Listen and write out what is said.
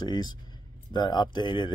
That I updated.